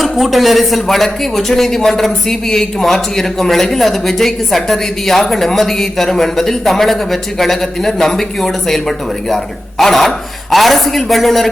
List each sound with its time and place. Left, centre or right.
0.0 s speech: centre